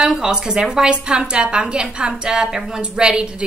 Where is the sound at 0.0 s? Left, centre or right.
Centre.